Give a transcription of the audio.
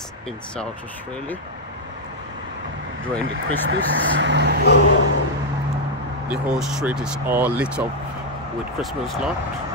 In South Australia during the Christmas. The whole street is all lit up with Christmas light.